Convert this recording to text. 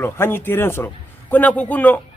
Hanyi terrain sɔrɔ. Ko na ko no.